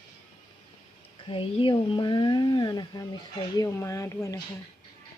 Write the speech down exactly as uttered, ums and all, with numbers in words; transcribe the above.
ไข่เยี่ยวม้านะคะ มีไข่เยี่ยวม้าด้วยนะคะ